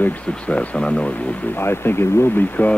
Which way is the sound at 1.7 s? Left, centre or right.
Left.